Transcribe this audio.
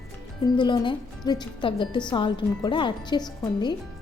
ఇందులోనే రుచికి తగ్గట్టు సాల్ట్ని కూడా యాడ్ చేసుకోండి.